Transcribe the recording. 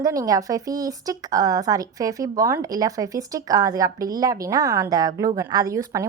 வந்து நீங்கள் Fevistik, sorry Fevi bond இல்லை ஃபெவிஸ்டிக், அது அப்படி இல்லை அப்படின்னா அந்த க்ளூகன் அதை யூஸ் பண்ணி.